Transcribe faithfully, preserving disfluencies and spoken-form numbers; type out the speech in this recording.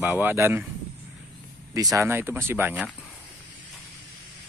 Bawa, dan di sana itu masih banyak.